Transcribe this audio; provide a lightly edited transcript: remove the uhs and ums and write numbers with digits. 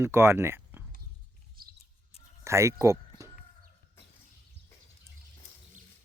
ก่อนเนี่ย ไถกบ